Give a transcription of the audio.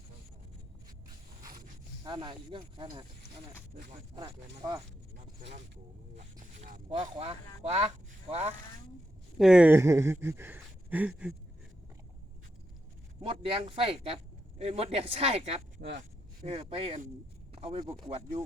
ขาหน้าอีกเนาะ ขาหน้า ขาหน้า ขาหน้า ขวา ขวา ขวา ขวา ขวา เออ มดแดงไฟกัด เอ้ย มดแดงทรายกัด เออ เออ ไปอัน เอาไปประกวดอยู่